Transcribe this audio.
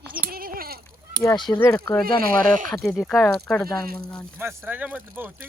ही अशी रेडकं जनावर खाते ती कडदान म्हणून. मसराच्या मधलं बहुतेक.